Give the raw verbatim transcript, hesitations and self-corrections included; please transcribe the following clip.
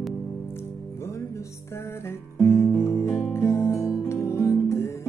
Voglio stare qui accanto a te.